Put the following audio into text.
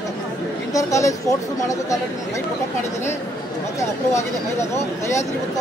Inter college sports ಮಾಡೋದಕ್ಕೆ already file put up ಮಾಡಿದ್ದೀನಿ, ಮತ್ತು ಅಪ್ರೂವ್ ಆಗಿದೆ ಫೈಲ್ ಅದು. ಸಹ್ಯಾದ್ರಿ ಉತ್ಸವ.